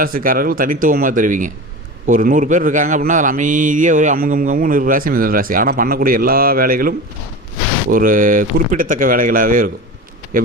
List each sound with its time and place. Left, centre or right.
0.0 s a man's voice: right